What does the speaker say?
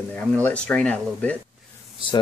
In there. I'm going to let it strain out a little bit. So.